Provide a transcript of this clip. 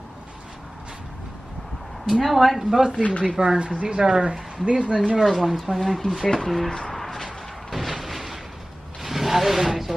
You know what? Both of these will be burned because these are the newer ones from the 1950s. That is a nice old.